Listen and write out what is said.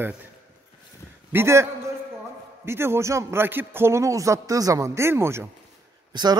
Evet. Bir de hocam rakip kolunu uzattığı zaman değil mi hocam? Mesela.